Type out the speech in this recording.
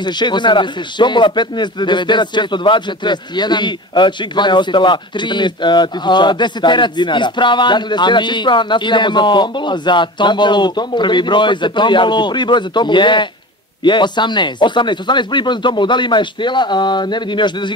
6 dinara, tombola 15, deseterac 420 i Činkovina je ostala 14.000 Deseterac dinara. Dakle, ispravan, a mi deseterac ispravan, nastavljamo za tombolu. Za tombolu, prvi broj za tombolu. Prvi broj za tombolu je 18. 18, 18, prvi broj za tombolu. Da li ima još tijela? Ne vidim još.